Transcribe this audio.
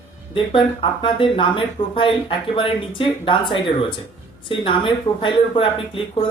দেখবেন আপনাদের নামের প্রোফাইল একেবারে নিচে ডান সাইডে রয়েছে। সেই নামের প্রোফাইলের উপরে আপনি ক্লিক করে।